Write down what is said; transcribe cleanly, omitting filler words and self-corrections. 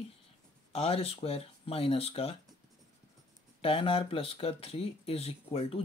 R square minus का tan r plus का 3 is equal to.